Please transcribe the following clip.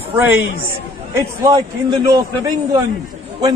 Phrase. It's like in the north of England when